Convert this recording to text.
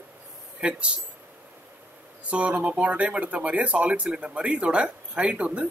H. So நம்ம போன time எடுத்த மாதிரியே சாலிட் சிலிண்டர் மாதிரி இதோட ஹைட் வந்து